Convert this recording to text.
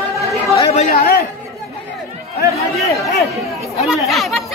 अरे भैया, अरे भाई।